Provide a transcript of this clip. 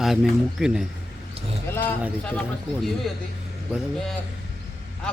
આ મેં મૂક્યું ને, આ રીતે રાખવાનું, બરાબર.